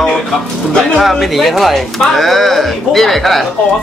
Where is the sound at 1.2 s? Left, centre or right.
Centre.